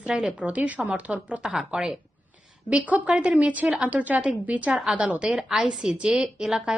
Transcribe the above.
ইসরায়েলের প্রতি সমর্থন প্রত্যাহার করে। বিক্ষোভকারীদের মিছিল আন্তর্জাতিক বিচার আদালতের আইসিজে এলাকায়।